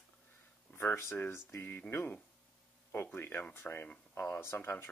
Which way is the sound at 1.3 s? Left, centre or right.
Left.